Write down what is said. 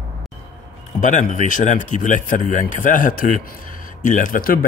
A berendezése rendkívül egyszerűen kezelhető, illetve több